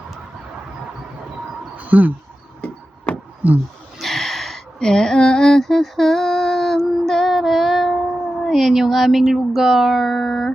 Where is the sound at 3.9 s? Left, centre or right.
Centre.